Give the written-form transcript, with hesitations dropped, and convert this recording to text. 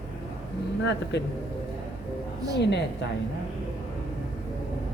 น่าจะเป็น ไม่แน่ใจนะ